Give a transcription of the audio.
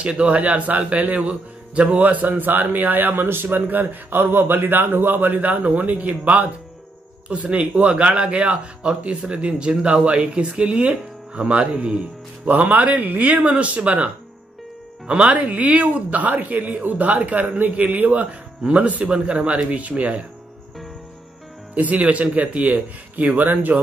के 2000 साल पहले जब वह संसार में आया मनुष्य बनकर और वह बलिदान हुआ, बलिदान होने के बाद उसने वह गाड़ा गया और तीसरे दिन जिंदा हुआ। ये किसके लिए? हमारे लिए। वह हमारे लिए मनुष्य बना, हमारे लिए उद्धार के लिए, उद्धार करने के लिए वह मनुष्य बनकर हमारे बीच में आया। इसीलिए वचन कहती है कि वरन जो।